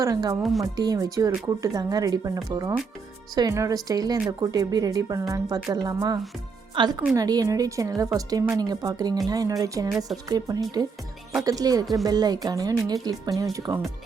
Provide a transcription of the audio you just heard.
கொத்தவரங்காவும் மட்டியும் வச்சு ஒரு கூட்டு தாங்க ரெடி பண்ண போகிறோம். ஸோ என்னோடய ஸ்டைலில் இந்த கூட்டு எப்படி ரெடி பண்ணலான்னு பார்த்துடலாமா? அதுக்கு முன்னாடி என்னுடைய சேனலை ஃபஸ்ட் டைமாக நீங்கள் பார்க்குறீங்கன்னா என்னோடய சேனலை சப்ஸ்கிரைப் பண்ணிவிட்டு பக்கத்துலேயே இருக்கிற பெல் ஐக்கானையும் நீங்கள் கிளிக் பண்ணி வச்சுக்கோங்க.